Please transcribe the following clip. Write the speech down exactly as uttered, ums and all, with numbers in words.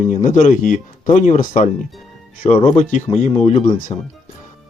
Недорогі та універсальні, що робить їх моїми улюбленцями.